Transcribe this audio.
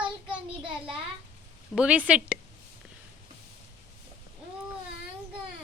ಮಲ್ಕೊಂಡಿದ್ದಲ್ಲ. ಭುವಿ, ಸಿಟ್. ಹಂಗ.